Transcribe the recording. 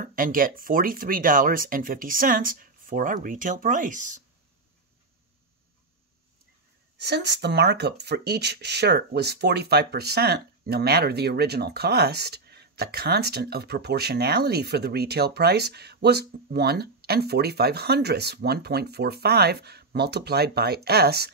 and get $43.50 for our retail price. Since the markup for each shirt was 45%, no matter the original cost, the constant of proportionality for the retail price was 1 and 45 hundredths, 1.45 multiplied by S.